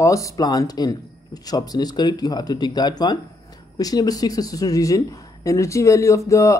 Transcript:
Host plant in. Which option is correct? You have to take that one. Question number 6 is reason. Energy value of the